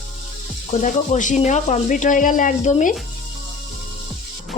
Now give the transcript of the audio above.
দেখো কষিয়ে নেওয়া কমপ্লিট হয়ে গেল একদমই।